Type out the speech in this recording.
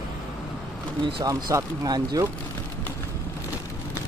Ini Samsat Nganjuk.